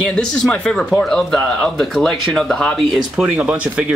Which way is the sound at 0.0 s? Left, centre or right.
Centre.